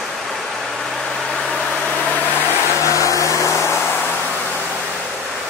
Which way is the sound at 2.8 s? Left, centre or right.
Left.